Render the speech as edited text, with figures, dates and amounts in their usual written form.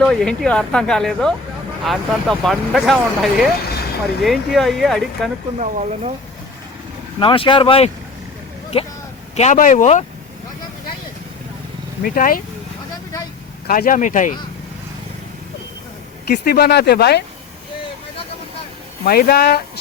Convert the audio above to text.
ఏంటి అర్థం కాలేదు, అంతంత బండగా ఉన్నాయి. మరి ఏంటి అయ్యి అడిగి కనుక్కుందాం వాళ్ళను. నమస్కార్ భాయ్, క్యా భాయ్ वो मिठाई? खाजा मिठाई किस्ती बनाते भाई? मैदा।